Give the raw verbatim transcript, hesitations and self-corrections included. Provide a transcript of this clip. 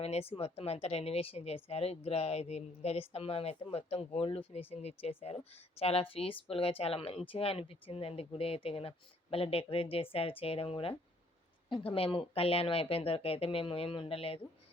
అనేసి మొత్తం అంతా రెనోవేషన్ చేశారు. గ్ర ఇది గజస్తంభం అయితే మొత్తం గోల్డ్ ఫినిషింగ్ ఇచ్చేసారు. చాలా పీస్ఫుల్గా చాలా మంచిగా అనిపించిందండి గుడి అయితే గన. మళ్ళీ డెకరేట్ చేశారు చేయడం కూడా. ఇంకా మేము కళ్యాణం అయిపోయేంత వరకు అయితే మేము ఏమి ఉండలేదు.